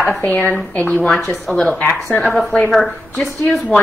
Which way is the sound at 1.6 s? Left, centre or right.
Left.